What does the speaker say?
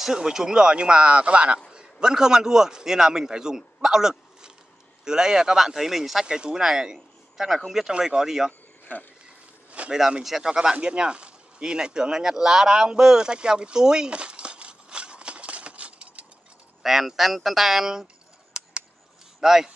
Sự với chúng rồi nhưng mà các bạn ạ, vẫn không ăn thua nên là mình phải dùng bạo lực. Từ nãy các bạn thấy mình xách cái túi này, chắc là không biết trong đây có gì không. Bây giờ mình sẽ cho các bạn biết nhá. Nhìn lại tưởng là nhặt lá đá ông bơ xách theo cái túi. Tèn ten ten ten. Đây.